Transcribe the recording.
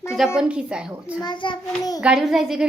तुझा पण खिसा आहे. हो. माझा पण आहे. गाडीवर जायचंय घरी.